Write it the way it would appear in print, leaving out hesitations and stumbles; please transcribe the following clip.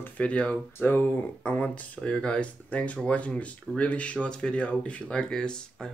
Video. So I want to tell you guys thanks for watching this really short video. If you like this, I